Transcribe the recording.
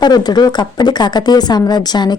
రుద్రుడు ఒకప్పటి కాకతీయ సామ్రాజ్యానికి.